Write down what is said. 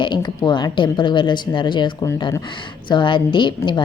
ఇంకా టెంపుల్కి వెళ్ళి వచ్చిన తర్వాత చేసుకుంటాను. సో అది.